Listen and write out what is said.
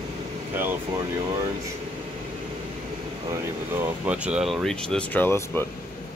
California orange. I don't even know if much of that'll reach this trellis, but.